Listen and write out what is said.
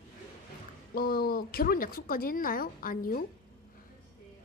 결혼 약속까지 했나요? 아니요.